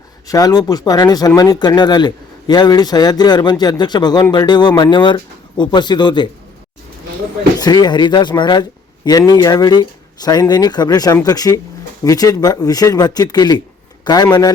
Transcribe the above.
शाल व पुष्पहाराने सन्मानित करण्यात आले. यावेळी सह्याद्री अर्बनचे अध्यक्ष भगवान बर्डे व मान्यवर उपस्थित होते. श्री हरिदास महाराज यांनी यावेळी सायंदैनिक खबरे शामतकशी विशेष विशेष बातचीत केली. काय म्हणाले?